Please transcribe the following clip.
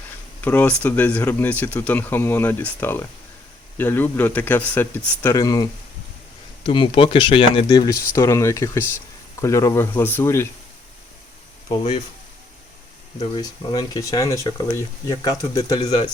Просто десь з гробниці Тутанхамона дістали. Я люблю таке все під старину. Тому поки що я не дивлюсь в сторону якихось кольорових глазурій. Полив. Дивись, маленький чайничок, але яка тут деталізація?